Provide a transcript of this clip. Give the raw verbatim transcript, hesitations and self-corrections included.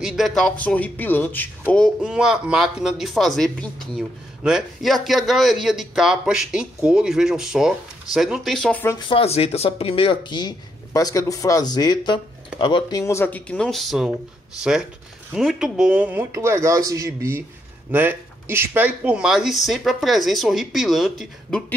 E decalques horripilantes ou uma máquina de fazer pintinho, né? E aqui a galeria de capas em cores, vejam só, certo? Não tem só Frank Frazetta, essa primeira aqui parece que é do Frazetta, agora tem umas aqui que não são, certo? Muito bom, muito legal esse gibi, né? Espere por mais e sempre a presença horripilante do